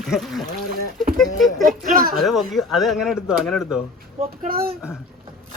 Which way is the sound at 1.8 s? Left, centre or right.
Right.